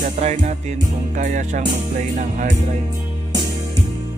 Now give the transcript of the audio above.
Try natin kung kaya siyang mag-play ng hard drive.